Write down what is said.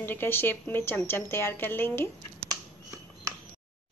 Shape में चमचम तैयार कर लेंगे।